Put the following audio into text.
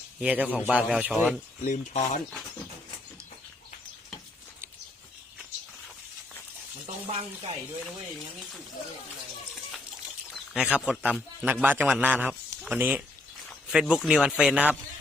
เฮียเจ้าของบ้านแววช้อน ลืมช้อน มันต้องบังไก่ด้วยนะเว้ยงั้นไม่สุกนะเว้ย นะครับกดตำนักบาสจังหวัดน่านครับ วันนี้ Facebook New and Friend นะครับ